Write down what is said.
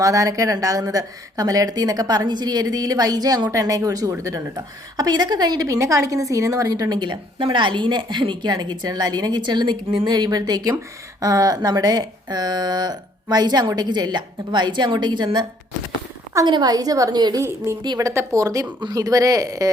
സമാധാനക്കേടുണ്ടാകുന്നത് കമലയിടത്തി എന്നൊക്കെ പറഞ്ഞ് ഇച്ചിരി എരുതിയിൽ വൈജ അങ്ങോട്ട് എണ്ണയൊക്കെ ഒഴിച്ച് കൊടുത്തിട്ടുണ്ട് കേട്ടോ. അപ്പോൾ ഇതൊക്കെ കഴിഞ്ഞിട്ട് പിന്നെ കാണിക്കുന്ന സീനെന്ന് പറഞ്ഞിട്ടുണ്ടെങ്കിൽ നമ്മുടെ അലീനെ നിൽക്കുകയാണ് കിച്ചണിൽ. അലീന കിച്ചണിൽ നിന്ന് കഴിയുമ്പോഴത്തേക്കും നമ്മുടെ വൈജ അങ്ങോട്ടേക്ക് ചെല്ലാം. അപ്പോൾ വൈജ അങ്ങോട്ടേക്ക് ചെന്ന് അങ്ങനെ വൈജ പറഞ്ഞു, എടി നിന്റെ ഇവിടുത്തെ പൊറുതി ഇതുവരെ